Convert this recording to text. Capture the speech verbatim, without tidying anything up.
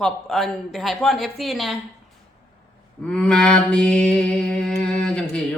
ขอบอันให้พร FC แหน่ มานี้จังที่